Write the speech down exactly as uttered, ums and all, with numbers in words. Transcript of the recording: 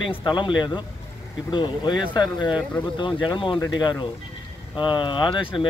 స్థలం లేదు. ఇప్పుడు వైఎస్ఆర్ ప్రభుత్వం జగన్మోహన్ రెడ్డి గారు ఆదేశం.